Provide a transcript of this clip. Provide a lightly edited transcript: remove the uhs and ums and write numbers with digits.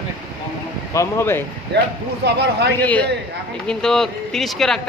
কম হবে কিন্তু 30 কে রাখতে।